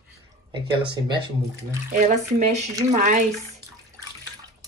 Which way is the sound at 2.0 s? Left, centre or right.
Right.